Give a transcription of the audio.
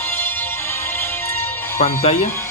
Pantalla.